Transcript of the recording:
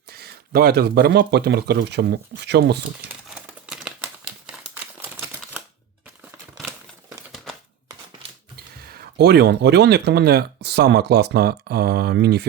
Давайте зберемо, потім розкажу, в чому суть. Оріон. Оріон, як на мене, сама класна мініфігурка.